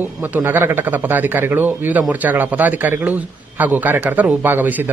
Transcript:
ಮತ್ತು ನಗರ ಘಟಕದ ಪದಾಧಿಕಾರಿಗಳು, ವಿವಿಧ ಮೋರ್ಚಾಗಳ ಪದಾಧಿಕಾರಿಗಳು ಹಾಗೂ ಕಾರ್ಯಕರ್ತರು ಭಾಗವಹಿಸಿದ್ದರು.